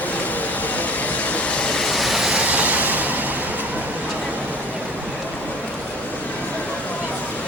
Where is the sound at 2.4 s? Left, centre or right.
Right.